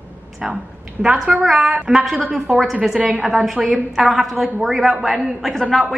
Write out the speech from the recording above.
So that's where we're at. I'm actually looking forward to visiting eventually. I don't have to like worry about when, like, cause I'm not